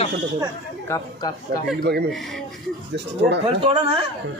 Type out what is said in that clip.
काप काप काप. Just थोडा. फल तोडा ना.